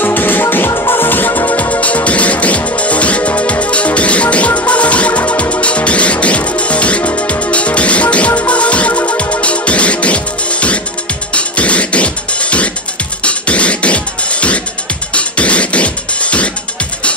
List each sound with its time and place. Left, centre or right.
0.0 s music: left
1.6 s music: left